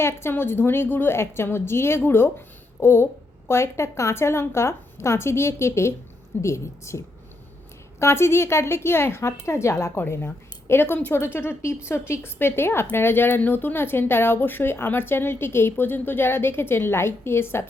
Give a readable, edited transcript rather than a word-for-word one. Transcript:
1 চামচ ধনে গুঁড়ো, 1 চামচ জিরে গুঁড়ো ও কয়েকটা কাঁচা লঙ্কা কাঁচি দিয়ে কেটে দিয়ে দিচ্ছি। কাঁচি দিয়ে কাটলে কী হয়, হাতটা জ্বালা করে না। এরকম ছোট ছোট টিপস ও ট্রিক্স পেতে আপনারা যারা নতুন আছেন তারা অবশ্যই আমার চ্যানেলটিকে এই পর্যন্ত যারা দেখেছেন লাইক দিয়ে।